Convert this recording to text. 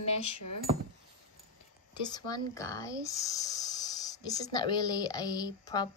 Measure this one, guys. This is not really a proper.